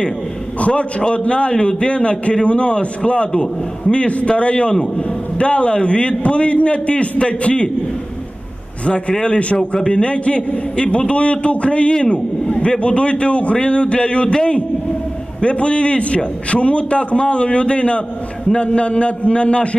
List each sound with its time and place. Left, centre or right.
0.6 s a man's voice: left
8.8 s a man's voice: left